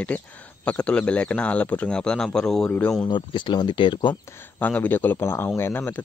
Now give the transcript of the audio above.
பக்கத்தில் உள்ள பெல் ஐக்கனை ஆளில் போட்டுருங்க. அப்போ தான் நான் போகிற ஒவ்வொரு வீடியோ உங்கள் நோட்டிஃபிகேஷனில் வந்துகிட்டே இருக்கும். வாங்க வீடியோக்குள்ளே போகலாம். அவங்க என்ன மெத்தட்